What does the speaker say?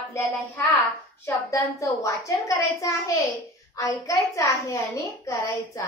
आपल्याला ह्या शब्दांचं वाचन करायचं आहे, ऐकायचं आहे आणि करायचं.